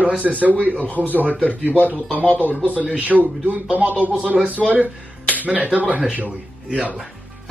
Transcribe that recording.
هسه نسوي الخبز وهالترتيبات والطماطم والبصل اللي نشوي بدون طماطم وبصل وهالسوالف ما نعتبره إحنا شوي. يلا.